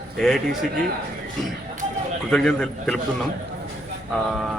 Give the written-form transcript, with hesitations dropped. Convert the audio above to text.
ఏఐటీసీకి కృతజ్ఞతలు తెలుపుతున్నాం.